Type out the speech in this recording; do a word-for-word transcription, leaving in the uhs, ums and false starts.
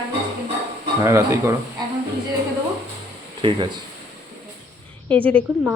হ্যাঁ, রাতেই করো। এখন ফ্রিজে রেখে দেবো। ঠিক আছে। এই যে দেখুন, মা।